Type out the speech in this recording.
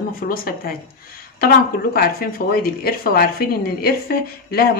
في الوصفة بتاعتنا. طبعا كلكم عارفين فوائد القرفه، وعارفين ان القرفه لها.